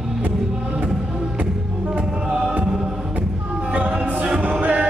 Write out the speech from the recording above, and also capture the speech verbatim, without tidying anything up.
Run to me.